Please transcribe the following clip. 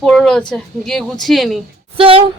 পড়ে রয়েছে, গিয়ে গুছিয়ে নিই। তো।